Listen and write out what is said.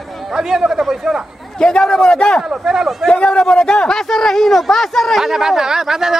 Está viendo que te posiciona. ¿Quién abre por acá? ¿Quién abre por acá? Pasa, Regino, pasa, Regino. Pasa, pasa, pasa.